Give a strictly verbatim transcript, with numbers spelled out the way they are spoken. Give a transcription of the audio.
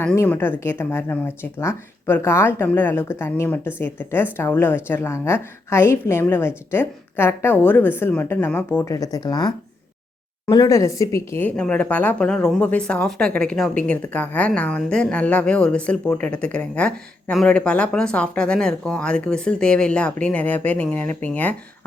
தண்ணி மட்டும் அதுக்கேற்ற மாதிரி நம்ம வச்சுக்கலாம். இப்போ ஒரு கால் டம்ளர் அளவுக்கு தண்ணி மட்டும் சேர்த்துட்டு ஸ்டவ்வில் வச்சிடலாங்க. ஹை ஃப்ளேமில் வச்சுட்டு கரெக்டாக ஒரு விசில் மட்டும் நம்ம போட்டு எடுத்துக்கலாம். நம்மளோட ரெசிபிக்கு நம்மளோட பலாப்பழம் ரொம்பவே சாஃப்டாக கிடைக்கணும் அப்படிங்கிறதுக்காக நான் வந்து நல்லாவே ஒரு விசில் போட்டு எடுத்துக்கிறேங்க. நம்மளோட பலாப்பழம் சாஃப்டாக தானே இருக்கும், அதுக்கு விசில் தேவையில்லை அப்படின்னு நிறையா பேர் நீங்கள் நினைப்பீங்க.